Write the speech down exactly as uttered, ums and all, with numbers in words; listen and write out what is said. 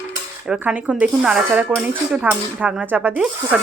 এবার খানিকক্ষণ দেখুন নাড়াচাড়া করে নিচ্ছি, একটু ঢাকনা চাপা দিয়ে একটুখানি।